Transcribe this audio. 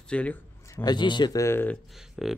Целях. А здесь это.